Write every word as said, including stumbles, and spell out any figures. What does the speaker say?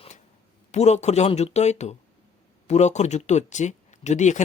পুর অক্ষর যখন যুক্ত হয়, তো পুর অক্ষর যুক্ত হচ্ছে যদি এখানে।